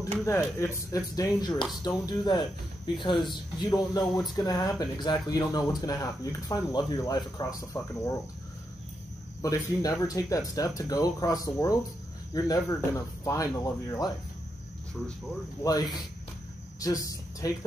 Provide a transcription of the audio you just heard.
Do that. It's dangerous. Don't do that because you don't know what's gonna happen. Exactly. You don't know what's gonna happen. You could find love of your life across the fucking world. But if you never take that step to go across the world, you're never gonna find the love of your life. True story. Like, just take